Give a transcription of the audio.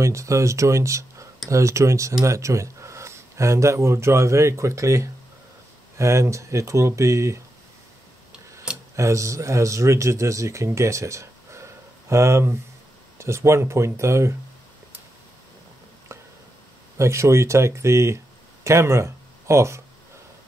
Those joints, those joints, and that joint. And that will dry very quickly, and it will be as rigid as you can get it. Just one point though, make sure you take the camera off.